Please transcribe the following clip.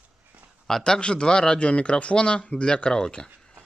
А также два радиомикрофона для караоке.